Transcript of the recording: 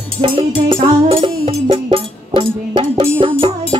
जय जय काली मैया, औंदे लजिया।